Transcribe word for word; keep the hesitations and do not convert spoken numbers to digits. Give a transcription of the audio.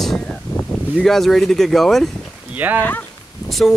Are you guys ready to get going? Yeah. So.